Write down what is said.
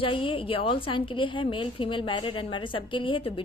जाइए। ये all sign के लिए है, male female married unmarried सबके लिए है। तो।